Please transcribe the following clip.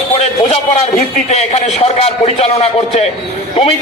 বোঝাপড়ার ভিত্তিতে এখানে সরকার পরিচালনা করছে। তুমি।